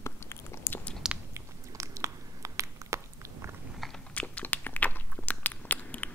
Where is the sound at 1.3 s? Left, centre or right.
Right.